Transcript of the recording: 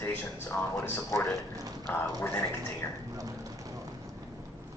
Limitations on what is supported within a container.